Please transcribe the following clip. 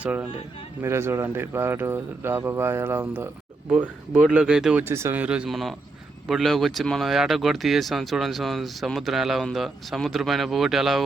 చూడండి, మీరే చూడండి బాగా డాబా బాగా ఎలా ఉందో. బోర్డులోకి అయితే వచ్చేసాం ఈరోజు మనం. బోర్డులోకి వచ్చి మనం ఏటకు కూడా తీసేసాం. చూడండి సముద్రం ఎలా ఉందో, సముద్రం పైన బోటు ఎలా.